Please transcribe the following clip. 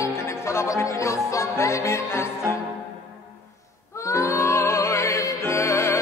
אויף.